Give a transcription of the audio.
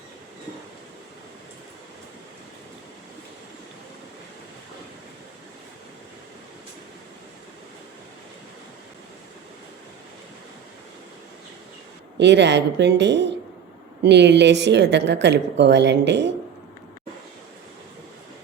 ఈ రాగిపిండి నీళ్ళేసి ఈ విధంగా కలుపుకోవాలండి.